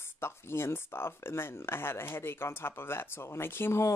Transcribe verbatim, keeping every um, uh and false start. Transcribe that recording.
Stuffy and stuff. And then I had a headache on top of that. So when I came home,